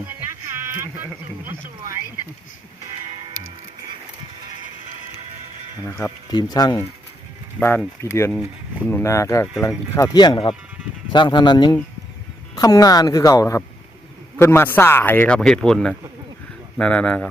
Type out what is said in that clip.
นะคะต้นสูงสวย นะครับ ทีมช่าง บ้านพี่เดือนคุณหนูนาก็กำลังกินข้าวเที่ยงนะครับ ช่างท่านนั้นยัง ทำงานคือเก่านะครับ เพิ่นมาสายครับเหตุผลนะ นั่นๆนะครับ